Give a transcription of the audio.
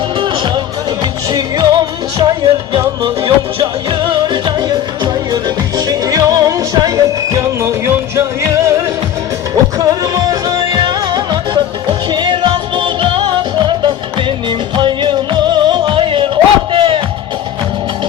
Çayır biçiyorum çayır yanıyorum cayır cayır. Çayır biçiyorum çayır yanıyorum cayır. O kırmızı yanaklar, o kiraz dudaklardan benim payımı ayır. Oh de!